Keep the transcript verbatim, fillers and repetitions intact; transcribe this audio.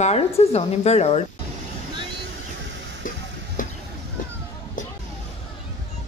Mbarët sezonin veror.